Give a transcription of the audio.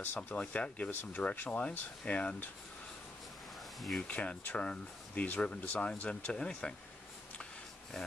Something like that. Give it some directional lines, and you can turn these ribbon designs into anything.